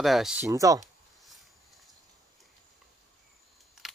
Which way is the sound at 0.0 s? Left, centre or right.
Centre.